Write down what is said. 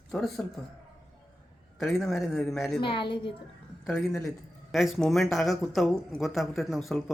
ತೋರಿಸ್ ಸ್ವಲ್ಪ. ತಳಗಿನ ಮೇಲೆ ಇದು ಮ್ಯಾಲಿದ. ಮ್ಯಾಲಿದಿದು. ತಳಗಿಂದಲೇ ಐತಿ ಗೈಸ್. ಮೂಮೆಂಟ್ ಆಗ ಕೂತಾವು, ಗೊತ್ತಾಗ್ತೈತೆ ನಾವು ಸ್ವಲ್ಪ.